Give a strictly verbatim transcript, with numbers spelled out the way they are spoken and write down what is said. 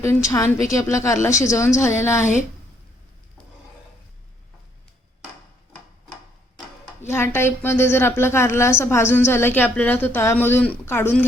छानपैकी आपला कारला शिजवून झालेला आहे. ह्या टाईपमध्ये जर आपला कारला असा भाजून झाला की आपल्याला तो तव्यामधून काढून.